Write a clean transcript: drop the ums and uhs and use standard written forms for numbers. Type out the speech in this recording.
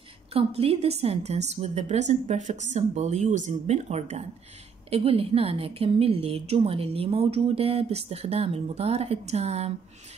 Complete the sentence with the present perfect simple using been or gone. يقول لي هنا كمل لي الجمل اللي موجودة باستخدام المضارع التام.